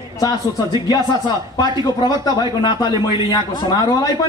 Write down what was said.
चासो छ, जिज्ञासा छ। पार्टीको प्रवक्ता भएको नाताले मैले यहाँको समारोहलाई पनि।